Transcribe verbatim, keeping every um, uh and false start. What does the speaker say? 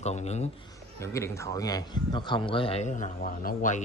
Còn những những cái điện thoại này nó không có thể nào mà nó quay.